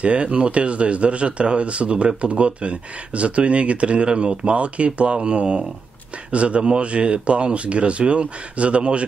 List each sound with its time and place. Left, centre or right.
0.0 s speech: right